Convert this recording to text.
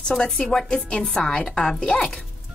So let's see what is inside of the egg.